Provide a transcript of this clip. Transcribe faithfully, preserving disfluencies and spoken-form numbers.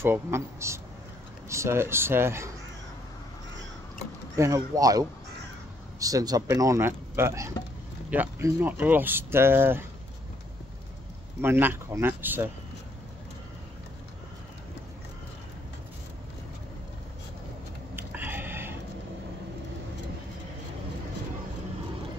twelve months, so it's uh, been a while since I've been on it, but yeah, not lost uh, my knack on it, so.